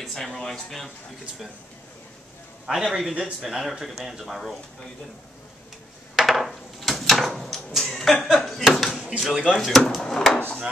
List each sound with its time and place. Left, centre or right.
0.0 s speech: centre
2.6 s a man's voice: centre
6.1 s a sound: centre
9.2 s a man's voice: centre
10.0 s drawer open or close: centre
10.3 s drawer open or close: left